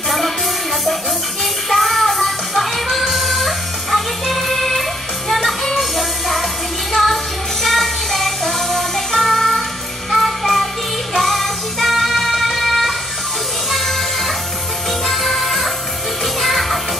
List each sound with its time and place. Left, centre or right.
1.7 s music: centre